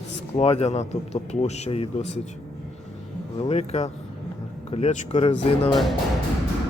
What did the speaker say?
Складена, тобто площа її досить велика. Колечко резинове.